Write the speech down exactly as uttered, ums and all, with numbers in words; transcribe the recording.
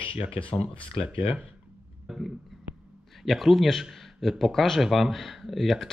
Jakie są w sklepie. Jak również pokażę Wam, jak